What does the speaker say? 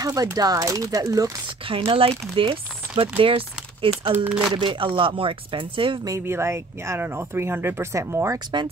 I have a dye that looks kind of like this, but theirs is a lot more expensive. Maybe like, I don't know, 300% more expensive.